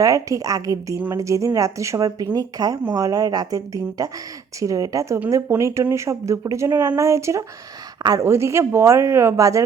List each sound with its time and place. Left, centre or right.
0.0 s speech: right